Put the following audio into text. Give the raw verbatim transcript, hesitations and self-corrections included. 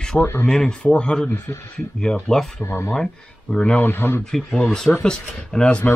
Short remaining four hundred fifty feet we have left of our mine. We are now one hundred feet below the surface, and as my